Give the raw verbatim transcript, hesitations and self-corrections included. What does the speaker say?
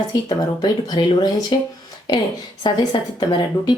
તમારું પેટ ભરેલું રહે છે. એને સાથે સાથે તમારા ડ્યુટી.